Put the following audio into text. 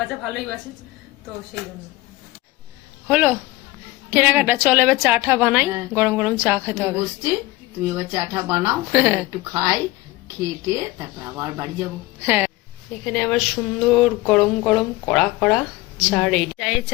ভালোই বাসে, তো সেই জন্য হলো কেনাকাটা। চলো এবার চা টা বানাই, গরম গরম চা খেতে হবে। বসছি, তুমি এবার চাটা বানাও, একটু খাই, খেয়ে টেয়ে তারপর আবার বাড়ি যাবো। হ্যাঁ, এখানে আমার সুন্দর গরম গরম কড়া কড়া চা রেডি।